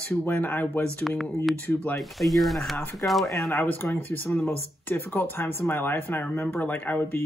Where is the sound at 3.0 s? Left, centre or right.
Left.